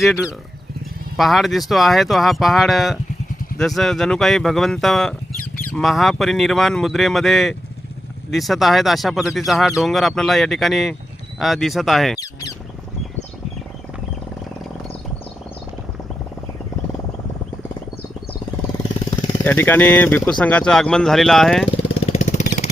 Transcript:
जे पहाड दिसतो आहे तो हा पहाड जसं जणू काही भगवंत महापरिनिर्वाण मुद्रेमध्ये दिसत आहेत, अशा पद्धतीचा हा डोंगर आपल्याला या ठिकाणी दिसत आहे. या ठिकाणी भिक्खू संघाचं आगमन झालेलं आहे.